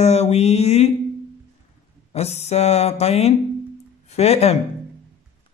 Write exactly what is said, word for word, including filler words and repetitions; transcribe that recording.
تساوي الساقين في M.